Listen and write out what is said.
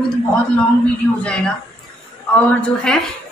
तो बहुत long video हो जाएगा। और जो है।